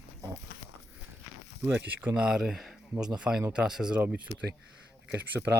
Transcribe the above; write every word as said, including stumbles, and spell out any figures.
O. Tu jakieś konary, można fajną trasę zrobić tutaj, jakaś przeprawa.